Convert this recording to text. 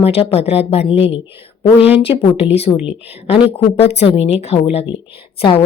माझ्या पदरात बांधलेली पोह्यांची पोटली सोडली आणि खूपच चवीने खाऊ लागली. चावत.